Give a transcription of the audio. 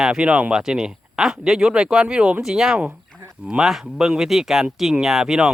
พี่น้อง บัดทีนี้ อ่ะ เดี๋ยวหยุดไว้ก่อน วิดีโอมันสิยาว มาเบิ่งวิธีการจิ้งหญ้าพี่น้อง